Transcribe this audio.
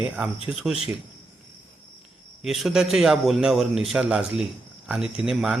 आमचीच होशील. यशोदाच्या या बोलण्यावर निशा लाजली आणि तिने मान.